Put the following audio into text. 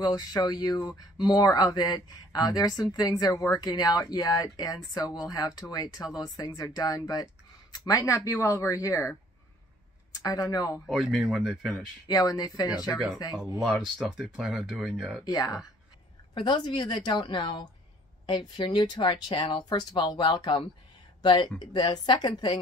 We'll show you more of it. There's some things they're working out yet, and so we'll have to wait till those things are done, but might not be while we're here. I don't know. Oh, you mean when they finish? Yeah, when they finish everything. They got a lot of stuff they plan on doing yet. Yeah. So. For those of you that don't know, if you're new to our channel, first of all, welcome. But the second thing